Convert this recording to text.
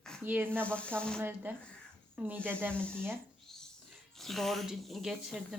Yerine bakalım nerede? Midede mi diye. Doğru geçirdim.